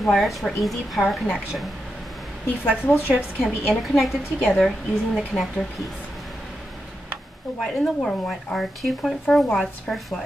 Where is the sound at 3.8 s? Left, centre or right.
Centre.